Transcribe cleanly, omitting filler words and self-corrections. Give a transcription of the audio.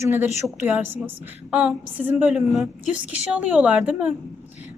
Cümleleri çok duyarsınız. Aa, sizin bölüm mü? 100 kişi alıyorlar, değil mi?